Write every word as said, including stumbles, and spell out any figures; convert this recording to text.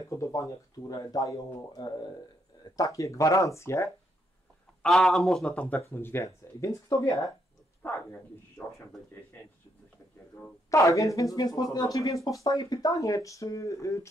Kodowania, które dają e, takie gwarancje, a można tam wepchnąć więcej. Więc kto wie? Tak, jakieś osiem B dziesięć czy coś takiego. Tak, więc, więc, więc, znaczy, więc powstaje pytanie, czy,